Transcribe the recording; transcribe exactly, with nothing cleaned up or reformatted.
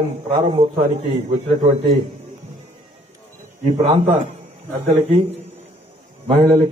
ప్రారంభోత్సవానికి వచ్చినటువంటి ఈ ప్రాంత పెద్దలకి, మహిళలకి.